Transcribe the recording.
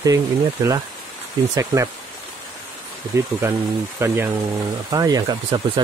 Ini adalah insect net. Jadi bukan yang apa yang nggak besar-besar.